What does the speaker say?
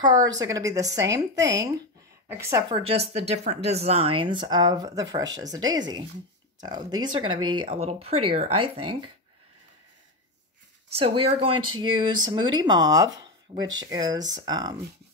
Cards are going to be the same thing, except for just the different designs of the Fresh as a Daisy. So these are going to be a little prettier, I think. So we are going to use Moody Mauve, which is